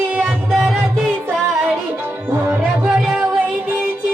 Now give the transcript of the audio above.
अंतराची साडी, गोऱ्या गोऱ्या वहिनीची.